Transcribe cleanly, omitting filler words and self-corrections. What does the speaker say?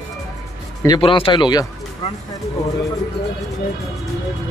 ये पुराना स्टाइल हो गया।